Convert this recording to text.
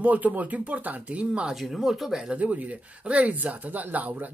Molto molto importante, immagine molto bella, devo dire, realizzata da Laura.